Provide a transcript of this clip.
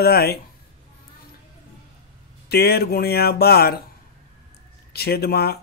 થાય 13 ગુણ્યા 12 છેદમાં.